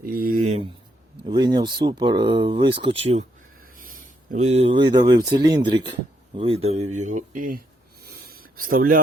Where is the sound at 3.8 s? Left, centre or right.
Right.